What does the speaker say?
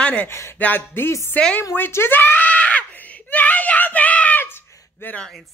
It that these same witches, no, you bitch, that are in.